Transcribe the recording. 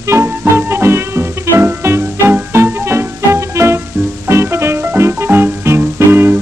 (no speech)